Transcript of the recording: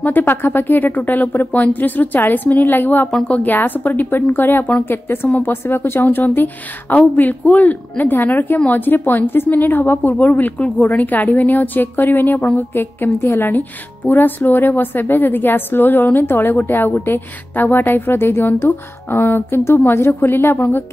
ମୋତେ ପାଖାପାଖି ଏଇଟା ଟୋଟାଲ ଉପରେ 35ରୁ 40 ମିନିଟ୍ ଲାଗିବ। ଆପଣଙ୍କ ଗ୍ୟାସ୍ ଉପରେ ଡିପେଣ୍ଡ କରେ ଆପଣ କେତେ ସମୟ ବସେଇବାକୁ ଚାହୁଁଛନ୍ତି। ଆଉ ବିଲକୁଲ ଧ୍ୟାନ ରଖିବେ, ମଝିରେ 35 ମିନିଟ୍ ହେବା ପୂର୍ବରୁ ବିଲକୁଲ ଘୋଡ଼ଣୀ କାଢ଼ିବେନି ଆଉ ଚେକ୍ କରିବେନି ଆପଣଙ୍କ କେକ୍ କେମିତି ହେଲାଣି। ପୁରା ସ୍ଲୋରେ ବସେଇବେ। ଯଦି ଗ୍ୟାସ୍ ସ୍ଲୋ ଜଳୁନି, ତଳେ ଗୋଟେ ଆଉ ଗୋଟେ ତାୱା ଟାଇପ୍ର ଦେଇଦିଅନ୍ତୁ, କିନ୍ତୁ ମଝିରେ ଖୋଲିଲେ ଆପଣଙ୍କ।